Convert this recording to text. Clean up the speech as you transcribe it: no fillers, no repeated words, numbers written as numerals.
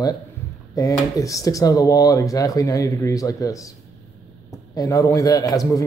And it sticks out of the wall at exactly 90 degrees like this. And not only that, it has moving